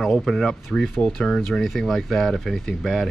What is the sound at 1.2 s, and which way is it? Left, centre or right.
Speech, left.